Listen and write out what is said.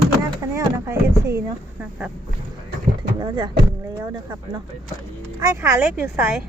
พี่นา Channel นะคะ FC เนาะนะครับ ถึงแล้วจ้ะถึงแล้วนะครับเนาะ ไอ้ขาเล็กอยู่ไส